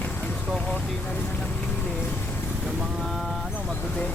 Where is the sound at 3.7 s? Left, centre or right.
Centre.